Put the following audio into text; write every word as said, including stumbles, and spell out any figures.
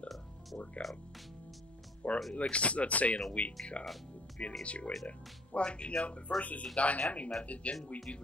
The workout? Or like, let's say in a week, uh, would be an easier way to. Well, you know, first is a dynamic method, then we do the